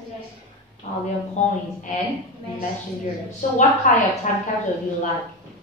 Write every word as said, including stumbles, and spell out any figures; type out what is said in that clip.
Oh, there are coins and messengers. So what kind of time capsule do you like?